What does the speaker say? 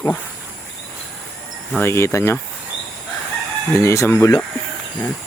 Oh. Nakikita nyo? Yan yung isang bulo. Yan.